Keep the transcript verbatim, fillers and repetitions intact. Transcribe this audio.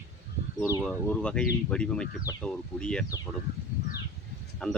ஒரு ஒரு வகையில் வடிவமைக்கப்பட்ட ஒரு கொடியேற்றப்படும். அந்த.